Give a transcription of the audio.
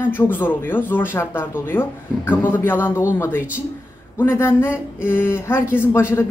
Çok zor oluyor. Zor şartlarda oluyor. Kapalı bir alanda olmadığı için. Bu nedenle herkesin başarabileceği